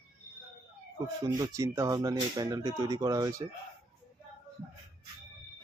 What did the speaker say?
খুব সুন্দর চিন্তা ভাবনা নিয়ে এই প্যান্ডেলটি তৈরি করা হয়েছে।